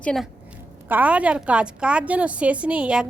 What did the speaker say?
না। কাজ আর কাজ, কাজ যেন শেষ নেই। এক।